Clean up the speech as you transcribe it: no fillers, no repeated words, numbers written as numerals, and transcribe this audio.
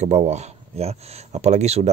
ke bawah ya. Apalagi sudah.